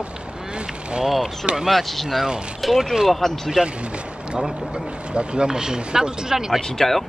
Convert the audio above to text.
술 얼마나 치시나요? 소주 한 2잔 정도. 나랑 똑같네. 나 2잔 마시면 나도 2잔인데. 아, 진짜요?